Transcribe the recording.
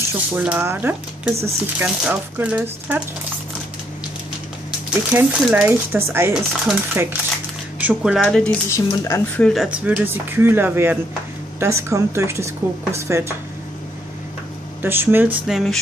Schokolade, bis es sich ganz aufgelöst hat. Ihr kennt vielleicht das Eiskonfekt. Schokolade, die sich im Mund anfühlt, als würde sie kühler werden. Das kommt durch das Kokosfett. Das schmilzt nämlich.